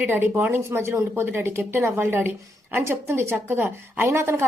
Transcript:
Daddy, bondings మధ్యలో ఉండిపోదు daddy, captain అవ్వాలి daddy అని చెప్తుంది చక్కగా. అయినా అతనికి.